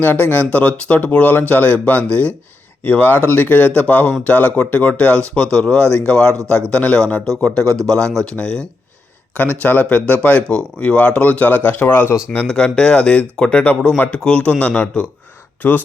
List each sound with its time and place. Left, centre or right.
0.0 s speech: left
9.6 s speech: left
12.5 s speech: centre
15.6 s speech: left